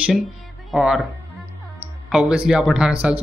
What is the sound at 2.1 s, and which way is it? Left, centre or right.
Speech, centre.